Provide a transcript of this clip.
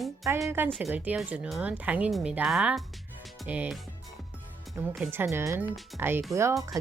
빨간색을 띄워주는 당인입니다. 예, 너무 괜찮은 아이고요.